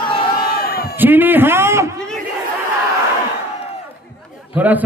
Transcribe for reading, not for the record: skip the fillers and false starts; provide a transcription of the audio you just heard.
Chini ha. Thoda.